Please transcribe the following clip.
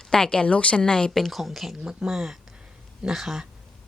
แต่แก่นโลกชั้นในเป็นของแข็งมากๆนะคะ